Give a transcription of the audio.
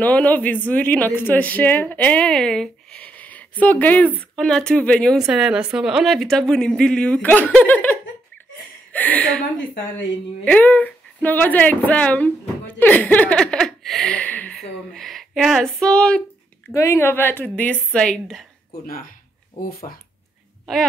Nono vizuri na kutoshea. Eh. So guys, ona tu venye huyu sana anasoma. Ona vitabu ni mbili huko. Sisomangi sana anyway. Eh, nangoja exam. Ngoja exam, alafu nisome. Yeah, so going over to this side. Kuna ufa. Oh, yeah.